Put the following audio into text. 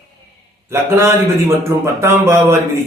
லக்னாதிபதி மற்றும் 10ஆம் பாவாதிபதி.